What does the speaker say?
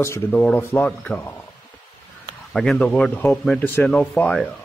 In the word of Lord God. Again, the word hope meant to say no fire.